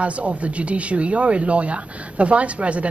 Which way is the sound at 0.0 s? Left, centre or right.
Right.